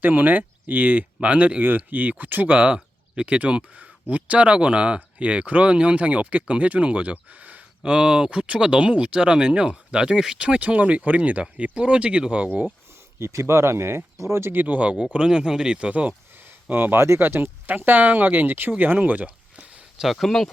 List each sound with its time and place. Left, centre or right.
0.0 s speech: right
1.6 s speech: right
2.7 s speech: right
7.8 s speech: right
13.1 s speech: right
14.6 s speech: right
15.1 s speech: right
15.9 s speech: right
16.3 s a sound: right
16.6 s speech: right
19.0 s speech: right
19.5 s a sound: right
20.1 s speech: centre